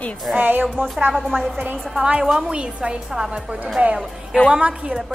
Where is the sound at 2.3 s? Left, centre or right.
Right.